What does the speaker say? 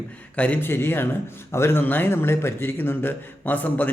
കാര്യം ശരിയാണ്, അവർ നന്നായി നമ്മളെ പരിചരിക്കുന്നുണ്ട്. മാസം